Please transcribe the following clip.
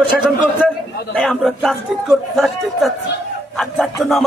শাসন করছে, তাই আমরা জাস্টিস চাচ্ছি। আর যার জন্য।